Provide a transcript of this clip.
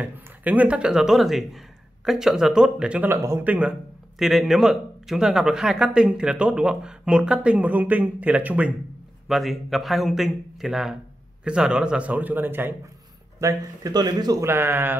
Cái nguyên tắc chọn giờ tốt là gì? Cách chọn giờ tốt để chúng ta loại bỏ hung tinh mà. Thì đấy, nếu mà chúng ta gặp được hai cát tinh thì là tốt đúng không? Một cát tinh một hung tinh thì là trung bình. Và gì? Gặp hai hung tinh thì là cái giờ đó là giờ xấu thì chúng ta nên tránh. Đây, thì tôi lấy ví dụ là.